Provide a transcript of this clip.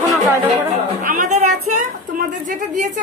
আমাদের আছে, তোমাদের যেটা দিয়েছে।